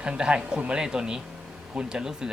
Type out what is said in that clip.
ท่านได้คุณมาเล่นตัวนี้ คุณจะรู้สึก